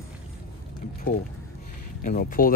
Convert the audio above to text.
and pull. And it'll pull